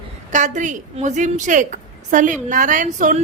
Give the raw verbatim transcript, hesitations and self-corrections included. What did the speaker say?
Qadri, Mujim Shaikh, Salim Narayan Son.